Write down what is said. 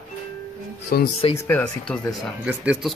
Son 6 pedacitos de estos.